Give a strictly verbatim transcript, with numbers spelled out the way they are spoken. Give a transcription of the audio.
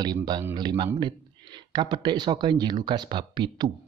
Limbang limang menit. Kapethik saka Injil Lukas bab pitu.